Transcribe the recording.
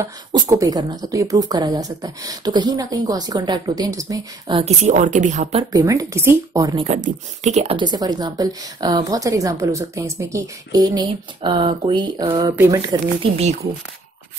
उसको पे करना था, तो ये प्रूफ करा जा सकता है। तो कहीं ना कहीं क्वासी कॉन्ट्रैक्ट होते हैं जिसमें किसी और के बिहाफ पर पेमेंट किसी और ने कर दी, ठीक है। अब जैसे फॉर एग्जाम्पल बहुत सारे एग्जाम्पल हो सकते हैं इसमें कि ए ने कोई पेमेंट करनी थी बी को।